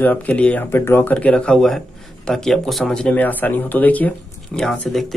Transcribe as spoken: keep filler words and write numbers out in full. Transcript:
आपके लिए यहाँ पे ड्रॉ करके रखा हुआ है ताकि आपको समझने में आसानी हो। तो देखिए यहाँ से देखते।